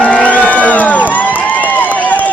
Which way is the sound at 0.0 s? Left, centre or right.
Left.